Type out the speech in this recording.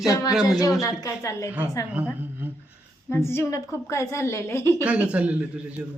तर माझ्या जीवनात काय चाललंय ते सांगू का? माझ्या जीवनात खूप काय चाललेलं आहे. काय काय चाललेलं आहे तुझ्या जीवनात?